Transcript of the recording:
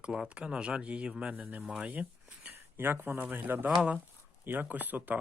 Кладка, на жаль, її в мене немає. Як вона виглядала? Якось отак.